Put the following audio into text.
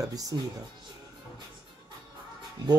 믿습니다. 뭐.